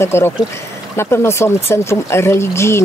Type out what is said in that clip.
Roku. Na pewno są centrum religijnym.